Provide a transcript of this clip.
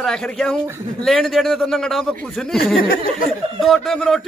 रख रखा हूँ, लेन देन में तो नंगड़ा में कुछ नहीं, दो टाइम रोटी।